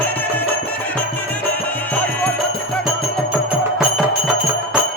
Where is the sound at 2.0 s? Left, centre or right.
Centre.